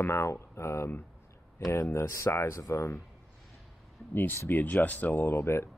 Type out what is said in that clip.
Come out, and the size of them needs to be adjusted a little bit.